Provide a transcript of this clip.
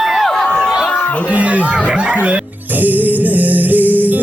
여기 학교에. 비 내리는.